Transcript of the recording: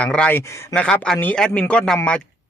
อย่างไรนะครับ อันนี้แอดมินก็นำมา